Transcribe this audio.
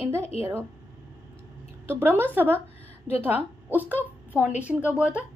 In the year of. तो ब्रह्म सभा जो था उसका फाउंडेशन कब हुआ था?